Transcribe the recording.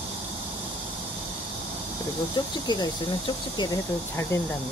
그리고 쪽집게가 있으면 쪽집게를 해도 잘 된답니다.